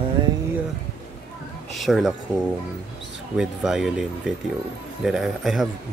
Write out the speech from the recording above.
My Sherlock Holmes with violin video. Then I have